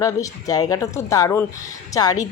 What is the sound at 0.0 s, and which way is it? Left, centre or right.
Speech, centre.